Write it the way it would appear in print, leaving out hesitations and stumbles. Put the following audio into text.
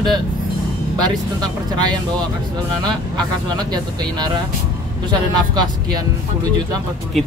Ada baris tentang perceraian bahwa hak asuh anak jatuh ke Inara, terus ada nafkah sekian puluh juta, 40 juta.